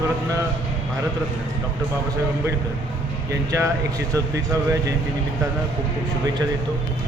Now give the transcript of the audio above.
रत्न भारतरत्न डॉक्टर बाबासाहेब आंबेडकर यांच्या 134व्या जयंतीनिमित्तानं खूप खूप शुभेच्छा देतो.